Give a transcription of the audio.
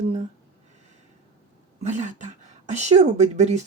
Малята, а що робить берізка?